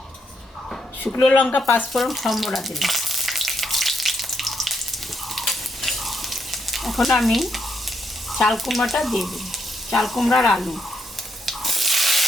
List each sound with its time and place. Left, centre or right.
1.3 s speech: left
1.9 s frying: centre
8.3 s speech: centre
11.4 s sanding: centre